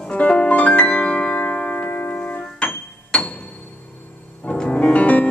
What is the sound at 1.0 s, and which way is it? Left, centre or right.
Tubular bells, left.